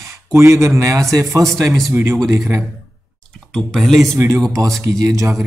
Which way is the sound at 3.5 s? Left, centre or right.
Centre.